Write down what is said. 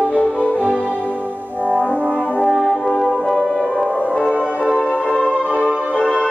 (no speech)